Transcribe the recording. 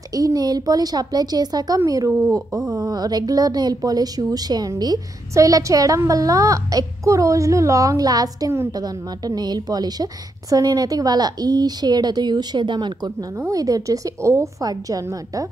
ఈ nail polish apply చేశాక మీరు regular nail polish use చేయండి. సో ఇలా చేయడం వల్ల ఎక్కువ రోజులు లాంగ్ లాస్టింగ్ ఉంటుంది అనమాట nail polish. So నేనైతే ఇవాళ ఈ షేడ్ అయితే యూజ్ చేద్దాం అనుకుంటున్నాను. ఇది వచ్చేసి ఓ ఫడ్జ్ అనమాట.